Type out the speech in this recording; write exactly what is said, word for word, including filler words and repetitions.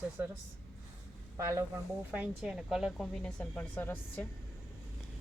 છે સરસ. પાલવ પણ બહુ ફાઇન છે અને કલર કોમ્બિનેશન પણ સરસ છે.